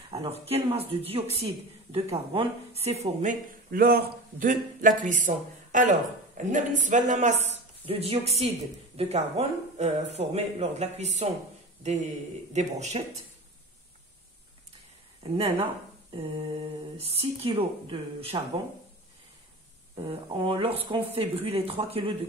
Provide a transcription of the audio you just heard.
Alors, quelle masse de dioxyde de carbone s'est formée lors de la cuisson? Alors, عندنا بالنسبة la masse de dioxyde de carbone formée lors de la cuisson des brochettes, عندنا 6 kg de charbon. Lorsqu'on fait brûler 3 kg de